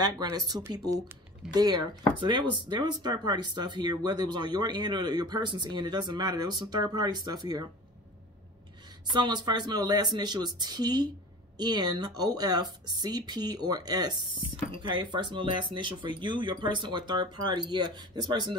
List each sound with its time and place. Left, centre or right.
0.0 s speech: centre
9.1 s speech: centre